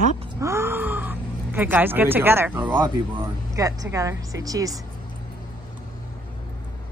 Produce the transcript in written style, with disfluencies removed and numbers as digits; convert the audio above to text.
Up. Okay, guys, get together. A lot of people are. Get together. Say cheese.